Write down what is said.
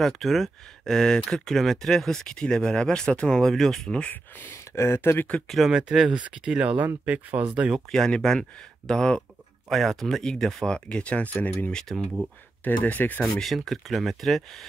Traktörü 40 kilometre hız kitiyle beraber satın alabiliyorsunuz. Tabii 40 kilometre hız kitiyle alan pek fazla yok. Yani ben daha hayatımda ilk defa geçen sene binmiştim bu TD85'in 40 kilometre.